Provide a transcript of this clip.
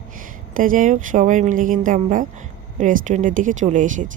তাই যাই হোক, সবাই মিলে কিন্তু আমরা রেস্টুরেন্টের দিকে চলে এসেছি।